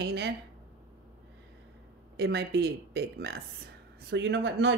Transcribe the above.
Paint it, it might be a big mess. So you know what? No,